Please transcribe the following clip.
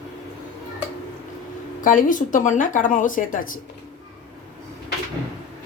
கழுவி சுத்தம் பண்ண கடமாவும் சேர்த்தாச்சு.